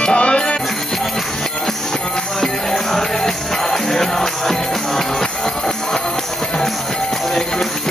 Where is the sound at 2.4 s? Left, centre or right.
Centre.